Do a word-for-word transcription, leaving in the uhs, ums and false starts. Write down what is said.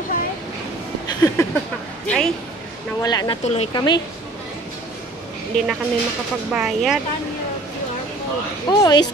Ay, nawala na tuloy kami. Hindi na kami makapagbayad. Oh, is.